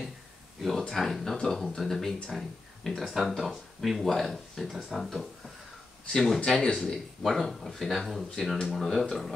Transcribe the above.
Y luego time, ¿no? Todo junto, in the meantime. Mientras tanto, meanwhile, mientras tanto. Simultaneously, bueno, al final es un sinónimo uno de otro.